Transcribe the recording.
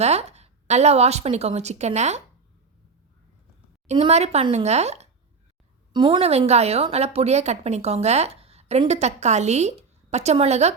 நல்லா வாஷ் பண்ணிக்கோங்க சிக்கனை. இந்த மாதிரி பண்ணுங்கள். 3 வெங்காயம் நல்லா பொடியாக கட் பண்ணிக்கோங்க. 2 தக்காளி, பச்சை மிளகா.